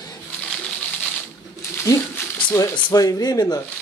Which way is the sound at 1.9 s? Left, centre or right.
Left.